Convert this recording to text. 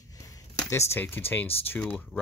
This tape contains two